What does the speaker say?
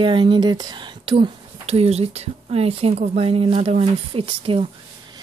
I needed two to use it. I think of buying another one if it's still.